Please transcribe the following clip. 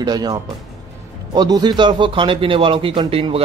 है यहाँ पर। और दूसरी तरफ खाने पीने वालों की कंटीन वगैरह।